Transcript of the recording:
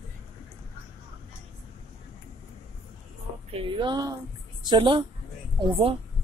Ok, là, celle-là, on voit.